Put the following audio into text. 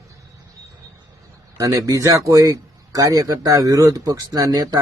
અને બીજા કોઈ કાર્યકર્તા, વિરોધ પક્ષના નેતા.